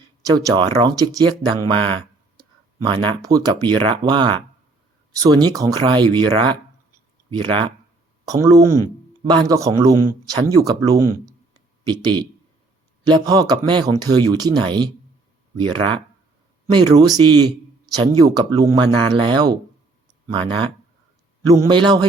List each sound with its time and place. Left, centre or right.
0.3 s speech: centre
21.4 s speech: centre